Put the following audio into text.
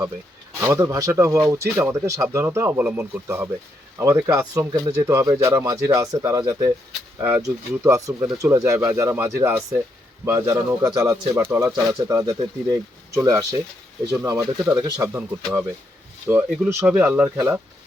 হবে। আমাদের ভাষাটা হওয়া উচিত, আমাদেরকে সাবধানতা অবলম্বন করতে হবে। আমাদেরকে আশ্রম কেন্দ্রে যেতে হবে। যারা মাঝিরা আছে তারা যাতে দ্রুত আশ্রম কেন্দ্রে চলে যায়, বা যারা মাঝিরা আছে বা যারা নৌকা চালাচ্ছে বা ট্রলার চালাচ্ছে তারা যাতে তীরে চলে আসে, এই জন্য আমাদেরকে তাদেরকে সাবধান করতে হবে। তো এগুলো সবই আল্লাহর খেলা।